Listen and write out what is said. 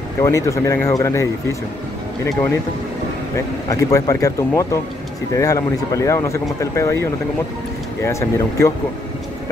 Qué bonito se miran esos grandes edificios. Miren qué bonito. ¿Ve? Aquí puedes parquear tu moto si te deja la municipalidad o no sé cómo está el pedo ahí, yo no tengo moto. Y allá se mira un kiosco.